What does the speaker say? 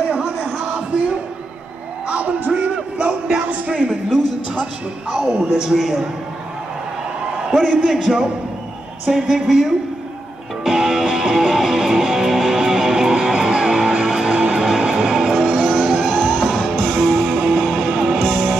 You, honey, how I feel? I've been dreaming, floating down stream and losing touch with all that's real. What do you think, Joe? Same thing for you?